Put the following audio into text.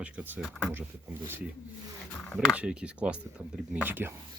Це можете там десь і речі якісь класти, там дрібнички.